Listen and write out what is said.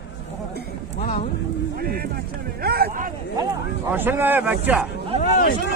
Shoshilma, bachcha.